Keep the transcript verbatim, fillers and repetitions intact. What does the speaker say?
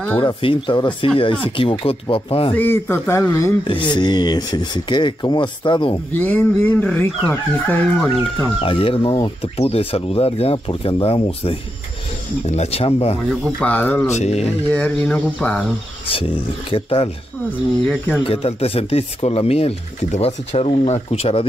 Pura finta, ahora sí, ahí se equivocó tu papá. Sí, totalmente. Sí, sí, sí. ¿Qué? ¿Cómo has estado? Bien, bien rico, aquí está bien bonito. Ayer no te pude saludar ya porque andábamos de, en la chamba. Muy ocupado, lo sí. Vi ayer, bien ocupado. Sí, ¿qué tal? Pues mire que andamos. ¿Qué tal te sentiste con la miel? Que te vas a echar una cucharadita.